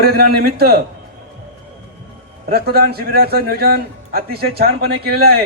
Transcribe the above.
दिनानिमित्त रक्तदान शिबिराचं नियोजन अतिशय छानपणे केलेलं आहे.